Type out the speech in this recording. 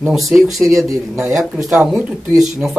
Não sei o que seria dele. Na época ele estava muito triste, não.